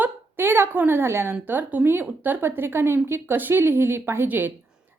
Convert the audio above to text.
ते दाखवणं झाल्यानंतर तुम्ही उत्तरपत्रिका नेमकी कशी लिहिली पाहिजेत.